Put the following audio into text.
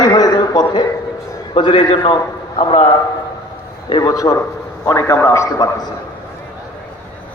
হয়ে যাবে পথে হুজুর, এই জন্য আমরা এবছর অনেক আমরা আসতে পারতেছি।